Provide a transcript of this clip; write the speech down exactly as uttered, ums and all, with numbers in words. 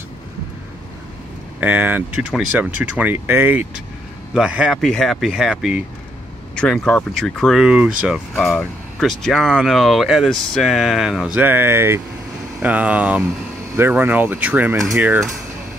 And two twenty-seven, two twenty-eight, the happy, happy, happy trim carpentry crews of uh, Cristiano, Edison, Jose. Um, they're running all the trim in here.